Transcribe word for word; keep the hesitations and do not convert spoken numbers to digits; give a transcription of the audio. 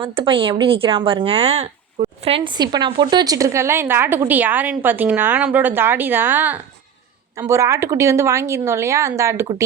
மத்து பையன் எப்படி நிற்கிறான் பாருங்க. ஃப்ரெண்ட்ஸ், இப்போ நான் பொட்டு வச்சுட்டு இருக்கேன்ல, இந்த ஆட்டுக்குட்டி யாருன்னு பார்த்தீங்கன்னா நம்மளோட தாடி தான். நம்ம ஒரு ஆட்டுக்குட்டி வந்து வாங்கியிருந்தோம் இல்லையா, அந்த ஆட்டுக்குட்டி.